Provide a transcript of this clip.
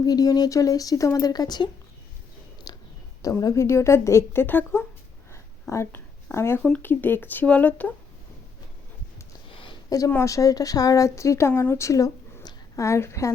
Video নিয়ে চলে এসেছি তোমাদের কাছে। তোমরা ভিডিওটা দেখতে থাকো। আর আমি এখন কি দেখছি বলো তো? এই যে মশারিটা সারা রাত্রি টাঙানো ছিল আর ফ্যান।